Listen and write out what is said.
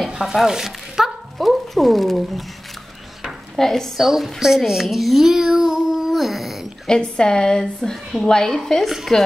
Pop out. Pop. Ooh. That is so pretty. You and it says, life is good.